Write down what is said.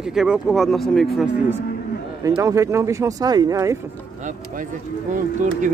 Que quebrou o curral do nosso amigo Francisco. Tem que dar um jeito não o bichão sair, né aí, Francisco? Rapaz, é que foi um touro que